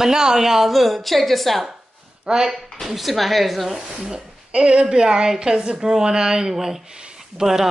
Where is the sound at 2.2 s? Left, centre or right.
Centre.